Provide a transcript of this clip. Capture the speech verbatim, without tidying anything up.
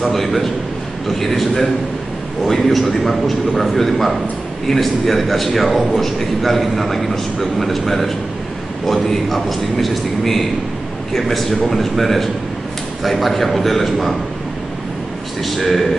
Το είπες, το χειρίζεται ο ίδιος ο Δήμαρχος και το γραφείο Δημάρχου. Είναι στη διαδικασία, όπως έχει βγάλει και την ανακοίνωση τις προηγούμενες μέρες, ότι από στιγμή σε στιγμή και μέσα στις επόμενες μέρες θα υπάρχει αποτέλεσμα στις ε,